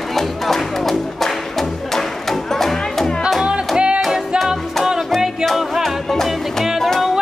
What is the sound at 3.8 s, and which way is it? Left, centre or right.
Music, right.